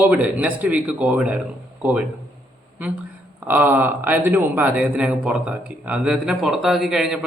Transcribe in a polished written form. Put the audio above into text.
Covid next week Covid ആയിരുന്നു. Covid അതിനു മുമ്പ് അദ്ദേഹത്തിനെ അങ്ങ് പുറത്താക്കി. അദ്ദേഹത്തിനെ പുറത്താക്കി കഴിഞ്ഞപ്പോൾ.